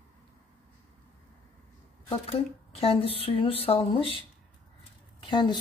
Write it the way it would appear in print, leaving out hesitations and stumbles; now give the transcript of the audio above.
Bakın kendi suyunu salmış. Kendi